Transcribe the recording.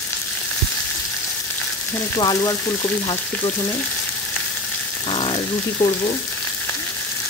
এখানে একটু আলু আর ফুলকপি ভাজছি প্রথমে, আর রুটি করব।